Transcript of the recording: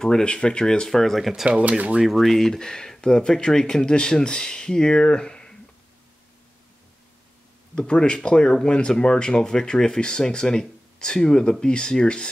British victory as far as I can tell. Let me reread the victory conditions here. The British player wins a marginal victory if he sinks any two of the B, C, or